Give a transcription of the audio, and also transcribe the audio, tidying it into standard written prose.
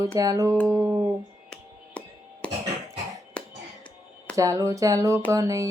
ચાલો ચાલો ચાલો કનૈયા.